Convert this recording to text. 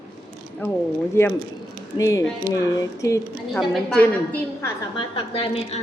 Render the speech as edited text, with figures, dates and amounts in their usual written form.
โอ้โห เยี่ยม นี่มีที่ อันนี้จะเป็น ทำน้ำจิ้ม บาร์น้ำจิ้มค่ะ สามารถตักได้ไม่อั้น